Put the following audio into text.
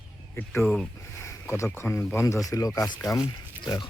একটু কতক্ষণ বন্ধ ছিল কাজ কাম, তো এখন।